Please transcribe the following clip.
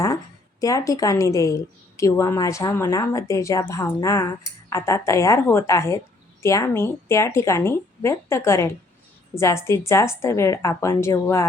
त्या ठिकाणी देईल किंवा माझ्या मनामध्ये ज्या भावना आता तयार होत आहेत त्या मी त्या ठिकाणी व्यक्त करेल. जास्तीत जास्त वेळ आपण जेव्हा.